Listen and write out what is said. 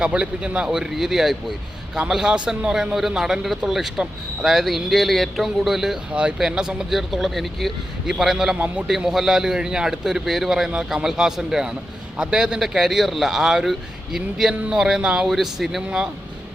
കബളിപ്പിക്കുന്ന ഒരു രീതിയായിപ്പോയി. കമൽഹാസൻ എന്ന് പറയുന്ന ഒരു നടന്റെ അടുത്തുള്ള ഇഷ്ടം, അതായത് ഇന്ത്യയിൽ ഏറ്റവും കൂടുതൽ ഇപ്പോൾ എന്നെ സംബന്ധിച്ചിടത്തോളം എനിക്ക് ഈ പറയുന്ന പോലെ മമ്മൂട്ടി, മോഹൻലാൽ കഴിഞ്ഞ അടുത്തൊരു പേര് പറയുന്നത് കമൽഹാസന്റെ ആണ്. അദ്ദേഹത്തിന്റെ കരിയറിൽ ആ ഒരു ഇന്ത്യൻ എന്ന് പറയുന്ന ആ ഒരു സിനിമ